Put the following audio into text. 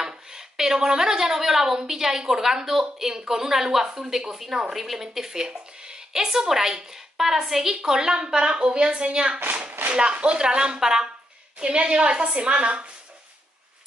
Pero por lo menos ya no veo la bombilla ahí colgando con una luz azul de cocina horriblemente fea. Eso por ahí. Para seguir con lámpara, os voy a enseñar la otra lámpara que me ha llegado esta semana.